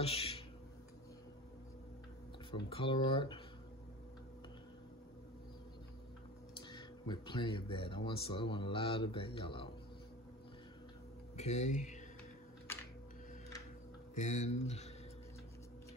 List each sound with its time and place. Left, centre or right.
0.0 s a sound: centre
2.5 s speech: centre
6.7 s speech: centre
11.3 s speech: left
14.2 s speech: left